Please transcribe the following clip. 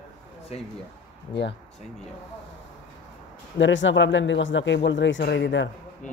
Same here. Yeah. Same here. There is no problem because the cable tray is already there.